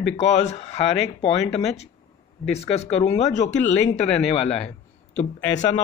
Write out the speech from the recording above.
Because हर एक point में discuss करूंगा जो कि लिंक्ड रहने वाला है, तो ऐसा ना।